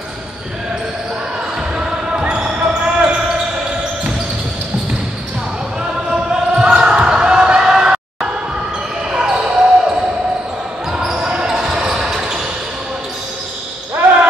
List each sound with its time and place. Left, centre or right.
1.8 s basketball bounce: centre
6.0 s basketball bounce: centre